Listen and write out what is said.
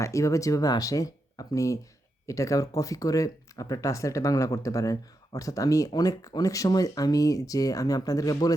এভাবে যেভাবে আসে আপনি এটাকে আবার কপি করে আপনার ট্রান্সলেটে বাংলা করতে পারেন। অর্থাৎ আমি অনেক অনেক সময় আমি আপনাদেরকে বলে।